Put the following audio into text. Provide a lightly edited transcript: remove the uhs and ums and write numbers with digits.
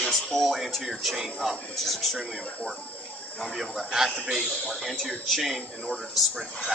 This full anterior chain up, which is extremely important. We want to be able to activate our anterior chain in order to sprint.